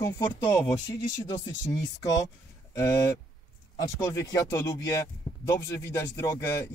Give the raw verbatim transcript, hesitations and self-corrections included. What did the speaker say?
Komfortowo, siedzi się dosyć nisko, e, aczkolwiek ja to lubię, dobrze widać drogę.